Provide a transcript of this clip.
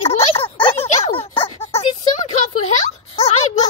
Boy, where'd he go? Did someone call for help? I will.